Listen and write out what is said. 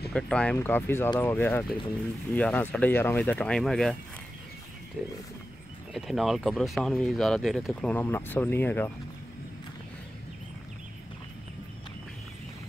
کیونکہ ٹائم کافی زیادہ ہو گیا، تقریباً 11، 11:30 وجے the time ہیگا۔ تے ایتھے نال قبرستان وی، زیادہ دیر ایتھے کھلونا مناسب نہیں ہیگا۔